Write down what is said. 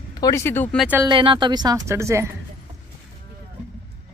थोड़ी सी धूप में चल लेना तभी सांस चढ़ जाए।